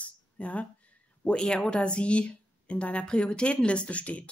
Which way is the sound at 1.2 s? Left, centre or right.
Centre.